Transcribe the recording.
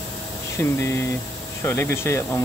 Şimdi şöyle bir şey yapmamız